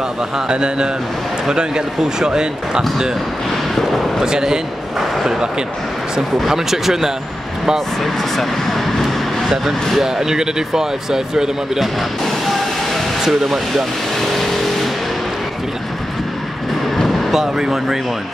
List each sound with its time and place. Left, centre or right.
0.5 s speech: right
2.1 s speech: right
4.2 s speech: centre
6.4 s speech: centre
8.0 s speech: centre
9.5 s speech: centre
12.3 s train: centre
13.2 s speech: centre
17.6 s speech: centre